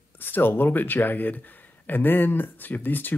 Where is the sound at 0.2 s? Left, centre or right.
Left.